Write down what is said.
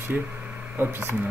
Hop, ici on a